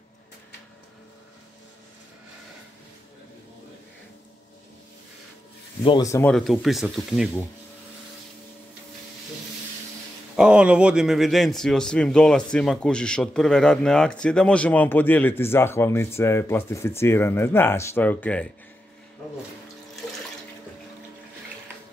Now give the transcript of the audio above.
Dole se morate upisati u knjigu. A ono, vodim evidenciju o svim dolascima, kužiš, od prve radne akcije, da možemo vam podijeliti zahvalnice plastificirane, znaš, to je okej.